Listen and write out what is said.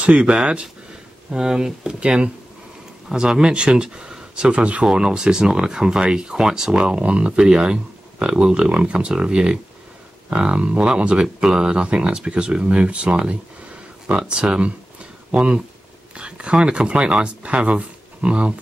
Too bad. Again, as I've mentioned several times before, and obviously it's not going to convey quite so well on the video, but it will do when we come to the review. Well, that one's a bit blurred. I think that's because we've moved slightly. But one kind of complaint I have of, well,